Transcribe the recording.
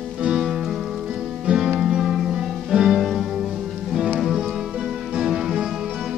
(no speech)